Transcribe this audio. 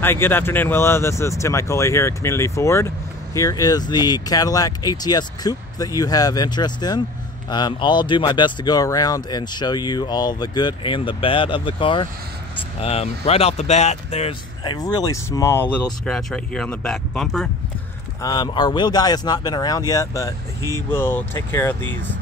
Hi, good afternoon, Willa. This is Tim Ikoli here at Community Ford. Here is the Cadillac ATS Coupe that you have interest in. I'll do my best to go around and show you all the good and the bad of the car. Right off the bat, there's a really small little scratch right here on the back bumper. Our wheel guy has not been around yet, but he will take care of these.